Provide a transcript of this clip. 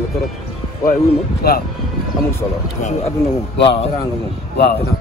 Trop waaye wuy ma. Waaw. Amul solo. Su àdduna moom. Waaw. Teraanga moom. Waaw.